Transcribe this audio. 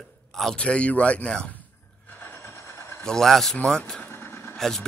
I'll tell you right now, the last month has